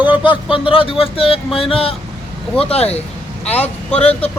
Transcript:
जवळपास 15 दिवस ते एक महिना होत आहे. आजपर्यंत.